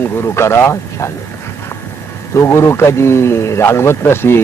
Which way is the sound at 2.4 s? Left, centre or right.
Left.